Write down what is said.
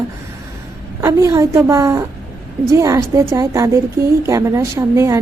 আমি হয়তো বা যে আসতে চায় তাদেরকেই ক্যামেরার সামনে।